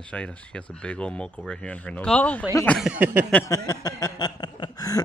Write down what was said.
She has a big old moco right here in her nose. Go away.